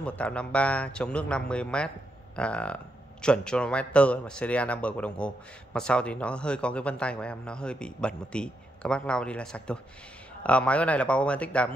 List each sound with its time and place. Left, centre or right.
0.0 s a man's voice: centre